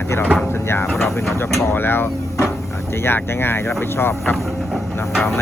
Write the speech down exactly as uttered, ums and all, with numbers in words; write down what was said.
ที่เราทำสัญญาพวกเราเป็นหจกแล้ว เอ่อจะยากจะง่ายรับผิดชอบครับ เนาะเราไม่